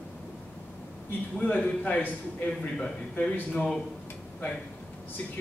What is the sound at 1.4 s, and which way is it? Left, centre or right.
A man's voice, left.